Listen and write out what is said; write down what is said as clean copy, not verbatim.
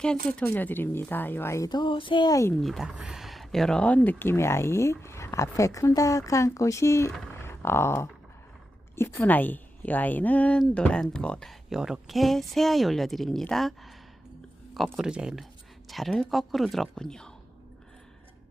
한 세트 올려드립니다. 이 아이도 새 아이입니다. 이런 느낌의 아이. 앞에 큼닥한 꽃이 이쁜 아이. 이 아이는 노란 꽃. 요렇게 새 아이 올려드립니다. 거꾸로 자를 거꾸로 들었군요.